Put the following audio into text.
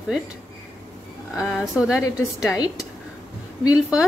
It so that it is tight. We'll first